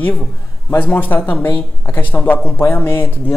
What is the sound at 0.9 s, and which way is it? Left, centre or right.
A woman's voice, left.